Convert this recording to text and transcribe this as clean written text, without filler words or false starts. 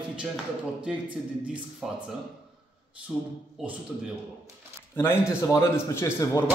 Eficientă protecție de disc față sub 100 de euro. Înainte să vă arăt despre ce este vorba,